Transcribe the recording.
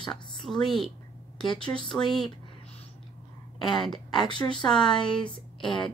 Sleep. Get your sleep and exercise and